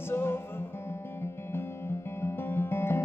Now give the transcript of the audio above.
Over.